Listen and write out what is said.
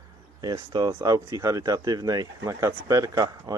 Jest to z aukcji charytatywnej na Kacperka. O,